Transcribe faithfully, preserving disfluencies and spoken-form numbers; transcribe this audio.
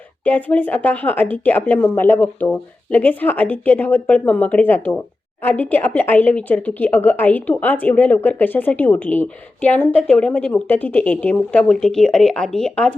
त्याच वेळेस आता हा आदित्य आपल्या मम्माला बघतो. लगेच हा आदित्य धावत पळत मम्माकडे जातो. आदित्य आपल्या आईला विचारतो की अगं आई, तू आज एवढ्या लवकर कशासाठी उठली? त्यानंतर तेवढ्यामध्ये मुक्ता तिथे येते. मुक्ता बोलते की अरे आदी, आज.